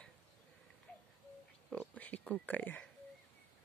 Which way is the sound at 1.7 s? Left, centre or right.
Centre.